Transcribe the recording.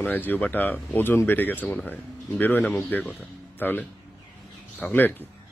মনে হয় জিহ্বাটা ওজন বেড়ে গেছে মনে হয়, বেরোয় না মুখ দিয়ে কথা। তাহলে তাহলে আর কি।